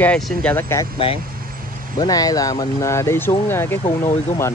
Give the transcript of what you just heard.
Ok, xin chào tất cả các bạn. Bữa nay là mình đi xuống cái khu nuôi của mình.